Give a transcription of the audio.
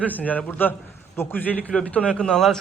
Yani burada 950 kilo bir tona yakın danalar.